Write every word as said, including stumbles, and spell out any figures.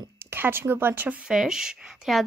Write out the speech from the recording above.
catching a bunch of fish. They had